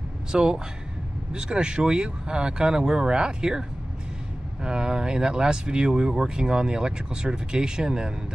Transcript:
So I'm just going to show you kind of where we're at here. In that last video we were working on the electrical certification and